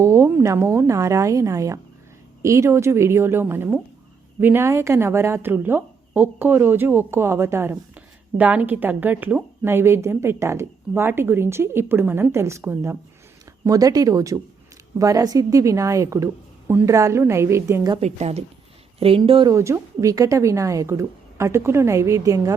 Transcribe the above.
ఓం నమో నారాయణాయ. ఈరోజు వీడియోలో మనము వినాయక నవరాత్రుల్లో ఒక్కో రోజు ఒక్కో అవతారం, దానికి తగ్గట్లు నైవేద్యం పెట్టాలి. వాటి గురించి ఇప్పుడు మనం తెలుసుకుందాం. మొదటి రోజు వరసిద్ధి వినాయకుడు ఉండ్రాళ్ళు నైవేద్యంగా పెట్టాలి. రెండో రోజు వికట వినాయకుడు అటుకులు నైవేద్యంగా.